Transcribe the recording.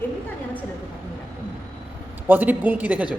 এমনিতে আমি আমার ছেলের উপর প্রাথমিক রাখবো। পজিটিভ গুণ কি দেখেছো?